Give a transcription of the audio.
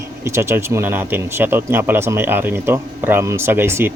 I-charge muna natin. Shoutout nga pala sa may-ari nito from Sagay City.